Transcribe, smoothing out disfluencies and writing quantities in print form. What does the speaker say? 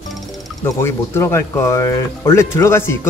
너 거기 못 들어갈걸. 원래 들어갈 수 있거든.